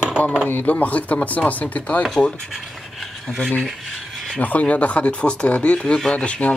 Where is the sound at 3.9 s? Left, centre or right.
Centre.